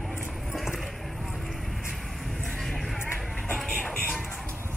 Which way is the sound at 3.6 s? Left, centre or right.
Centre.